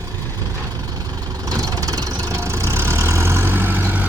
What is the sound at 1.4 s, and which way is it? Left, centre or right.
Vehicle, right.